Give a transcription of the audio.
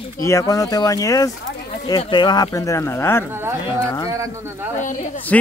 Y ya cuando te bañes, vas a aprender a nadar. Ajá. Sí.